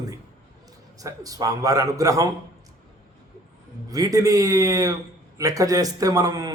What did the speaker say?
స్వామివారి అనుగ్రహం. వీటిని లెక్క చేస్తే మనం.